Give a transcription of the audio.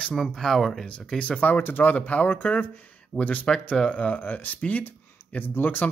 Maximum power is. Okay, so if I were to draw the power curve with respect to speed, it looks something